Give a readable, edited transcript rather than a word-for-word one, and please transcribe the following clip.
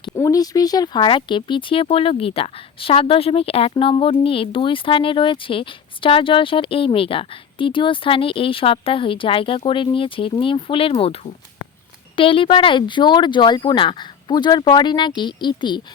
19-20-এর ফারাককে পিছিয়ে পড়ল গীতা। 7.1 নম্বর নিয়ে 2 স্থানে রয়েছে স্টার জলসার এই মেগা। তৃতীয় স্থানে এই সপ্তাহেই জায়গা করে নিয়েছে নিমফুলের মধু। টেলিপাড়ায় জোর জল্পনা, পুজোর পরই নাকি ইতি।